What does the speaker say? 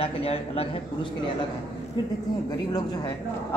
के लिए अलग है, पुरुष के लिए अलग है। फिर देखते हैं गरीब लोग जो है।